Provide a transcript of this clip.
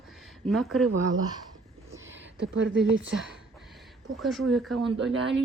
Накривала. Тепер дивіться, покажу, яка вон долялі.